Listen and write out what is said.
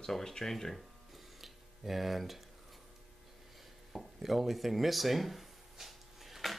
It's always changing. And the only thing missing